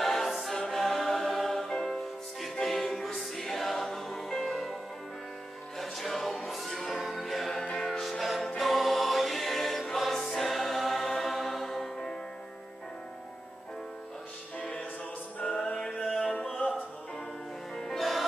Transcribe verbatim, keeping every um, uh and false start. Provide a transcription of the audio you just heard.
Esame skirtingų sielų, tačiau mus jungia šventoji dvasia. Aš Jėzaus meilę matau.